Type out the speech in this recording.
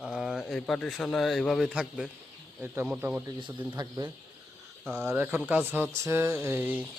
এই পার্টিশন এইভাবেই থাকবে, এটা মোটামুটি কিছুদিন থাকবে। আর এখন কাজ হচ্ছে এই।